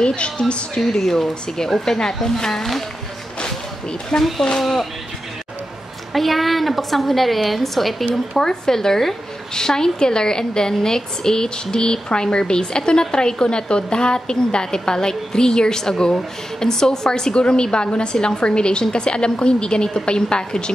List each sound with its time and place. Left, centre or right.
0.0 s a woman's voice: left
0.7 s speech: centre
4.2 s a woman's voice: centre
6.1 s a woman's voice: centre
8.1 s a woman's voice: centre